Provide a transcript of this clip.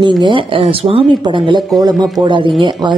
நீங்க சுவாமி படங்களை கோலமா போடாதீங்க.